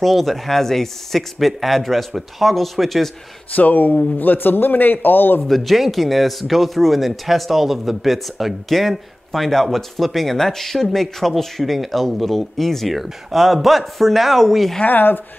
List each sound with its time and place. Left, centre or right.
0.0 s speech: centre
3.5 s a man's voice: left
5.4 s speech: centre
14.9 s a man's voice: left